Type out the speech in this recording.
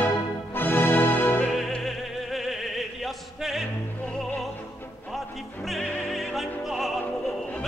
Egli a stento, ma ti frena in.